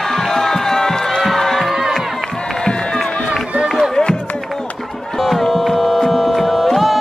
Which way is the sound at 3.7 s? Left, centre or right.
Centre.